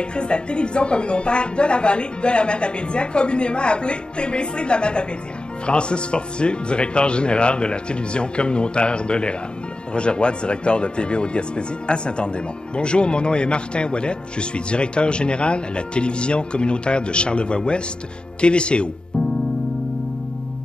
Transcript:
Directrice de la télévision communautaire de la vallée de la Matapédia, communément appelée TVC de la Matapédia. Francis Fortier, directeur général de la télévision communautaire de l'Érable. Roger Roy, directeur de TV Haute-Gaspésie à Sainte-Anne-des-Monts. Bonjour, mon nom est Martin Ouellet. Je suis directeur général à la télévision communautaire de Charlevoix-Ouest, TVCO.